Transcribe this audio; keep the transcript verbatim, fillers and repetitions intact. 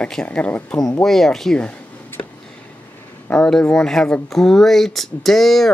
I can't, I gotta like put them way out here. All right, everyone, have a great day.